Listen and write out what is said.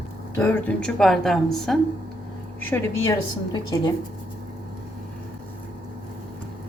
Dördüncü bardağımızın şöyle bir yarısını dökelim.